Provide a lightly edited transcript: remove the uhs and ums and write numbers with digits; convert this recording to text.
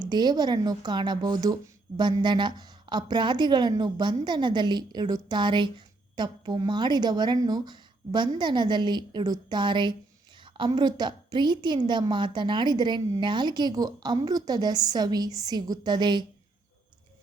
ದೇವರನ್ನು ಕಾಣಬಹುದು. ಬಂಧನ, ಅಪರಾಧಿಗಳನ್ನು ಬಂಧನದಲ್ಲಿ ಇಡುತ್ತಾರೆ. ತಪ್ಪು ಮಾಡಿದವರನ್ನು ಬಂಧನದಲ್ಲಿ ಇಡುತ್ತಾರೆ. ಅಮೃತ, ಪ್ರೀತಿಯಿಂದ ಮಾತನಾಡಿದರೆ ನಾಲ್ಗೆಗೂ ಅಮೃತದ ಸವಿ ಸಿಗುತ್ತದೆ.